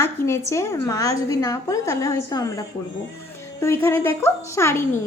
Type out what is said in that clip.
কিনেছে, মা যদি না পরে তাহলে হয়তো আমরা পরবো। তো এখানে দেখো শাড়ি নিয়ে।